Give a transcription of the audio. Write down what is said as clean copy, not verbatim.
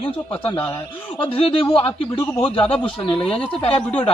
को पसंद आ रहा है और धीरे धीरे वो आपकी वीडियो को बहुत ज़्यादा बूस्ट करने लगे। जैसे पहले वीडियो।